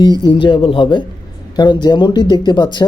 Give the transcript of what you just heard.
Enjoyable হবে, কারণ যেমনটি দেখতে পাচ্ছেন।